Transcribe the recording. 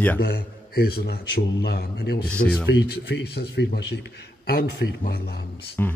And there is an actual lamb. And he also says, feed my sheep and feed my lambs.